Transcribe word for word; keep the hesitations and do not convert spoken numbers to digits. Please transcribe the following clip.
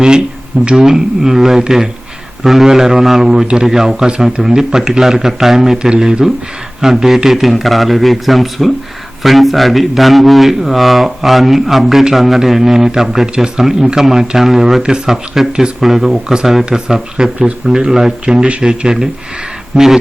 మే జూన్లో అయితే రెండు వేల ఇరవై నాలుగులో జరిగే అవకాశం అయితే ఉంది. పర్టికులర్గా టైం అయితే లేదు, డేట్ అయితే ఇంకా రాలేదు ఎగ్జామ్స్ ఫ్రెండ్స్. అది దాని అప్డేట్ రాగానే నేనైతే అప్డేట్ చేస్తాను. ఇంకా మన ఛానల్ ఎవరైతే సబ్స్క్రైబ్ చేసుకోలేదో ఒక్కసారి అయితే సబ్స్క్రైబ్ చేసుకోండి, లైక్ చేయండి, షేర్ చేయండి. మీరు.